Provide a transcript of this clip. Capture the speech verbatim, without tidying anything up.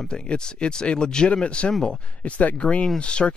It's, it's a legitimate symbol. It's that green circular.